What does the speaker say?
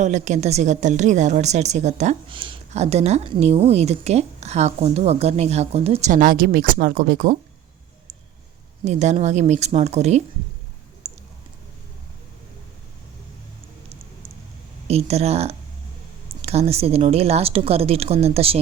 ಅವಲಕ್ಕಿ ಅಂತ ಸಿಗತ್ತಲ್ರಿ, ಧಾರವಾಡ ಸೈಡ್ ಸಿಗತ್ತಾ. ಅದನ್ನು ನೀವು ಇದಕ್ಕೆ ಹಾಕೊಂಡು ಒಗ್ಗರಣೆಗೆ ಹಾಕೊಂಡು ಚೆನ್ನಾಗಿ ಮಿಕ್ಸ್ ಮಾಡ್ಕೋಬೇಕು. ನಿಧಾನವಾಗಿ ಮಿಕ್ಸ್ ಮಾಡ್ಕೊರಿ. ಈ ಥರ ಕಾಣಿಸ್ತಿದೆ ನೋಡಿ. ಲಾಸ್ಟು ಕರೆದಿಟ್ಕೊಂಡಂಥ.